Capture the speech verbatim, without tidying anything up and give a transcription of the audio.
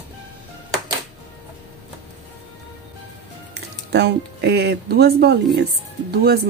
Então, é, duas bolinhas, duas.